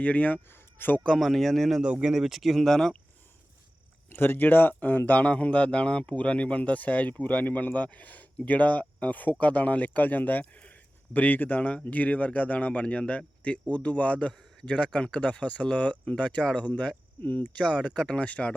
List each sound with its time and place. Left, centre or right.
0.0 s speech: left
0.5 s a sound: left
1.2 s speech: centre
1.8 s speech: centre
4.1 s speech: left